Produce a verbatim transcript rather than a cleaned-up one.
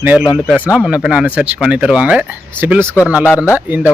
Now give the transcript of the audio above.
நேரில் வந்து பேசினா முன்ன பின்ன அனுசரித்து பண்ணி தருவாங்க. சிபில் ஸ்கோர் நல்லா இருந்தால் இந்த.